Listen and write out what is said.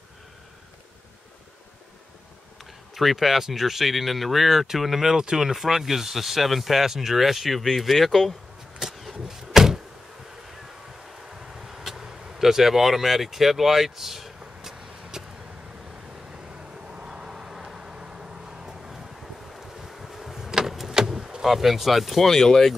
Three passenger seating in the rear, two in the middle, two in the front, gives us a 7-passenger SUV vehicle. Does have automatic headlights. Hop inside, plenty of leg